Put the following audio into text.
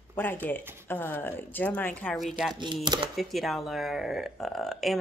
What I get? Jeremiah and Kyrie got me the $50.